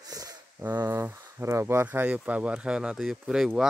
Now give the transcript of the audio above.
र बर्खा, यो बर्खा बेलामा त यो पुरै।